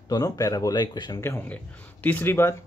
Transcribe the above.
दोनों parabola equation के होंगे। तीसरी बात।